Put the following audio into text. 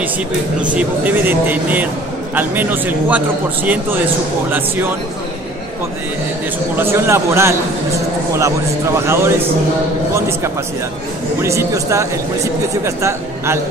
Municipio inclusivo debe de tener al menos el 4% de su población laboral, de sus trabajadores con discapacidad. El municipio de Tijuca está al